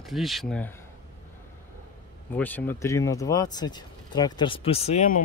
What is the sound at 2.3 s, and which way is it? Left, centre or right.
Speech, centre.